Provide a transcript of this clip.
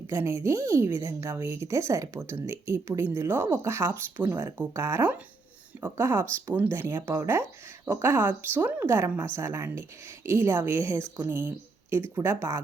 అనేది ఈ విధంగా వేగితే సరిపోతుంది. ఇప్పుడు ఇందులో ఒక హాఫ్ స్పూన్ వరకు కారం, ఒక హాఫ్ స్పూన్ ధనియా పౌడర్, ఒక హాఫ్ స్పూన్ గరం మసాలా అండి. ఇలా వేసేసుకుని ఇది కూడా బాగా.